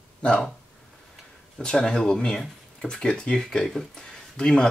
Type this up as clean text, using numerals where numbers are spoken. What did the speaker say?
Nou, dat zijn er heel wat meer. Ik heb verkeerd hier gekeken. 3 maat.